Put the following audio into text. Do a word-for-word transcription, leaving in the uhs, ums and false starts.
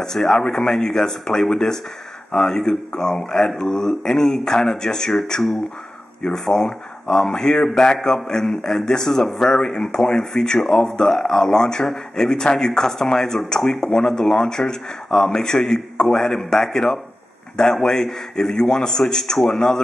That's it. I recommend you guys to play with this. Uh, you could um, add any kind of gesture to your phone. Um, here, backup, and, and this is a very important feature of the uh, launcher. Every time you customize or tweak one of the launchers, uh, make sure you go ahead and back it up. That way, if you wanna switch to another